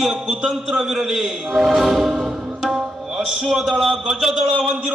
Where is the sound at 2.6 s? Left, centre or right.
Centre.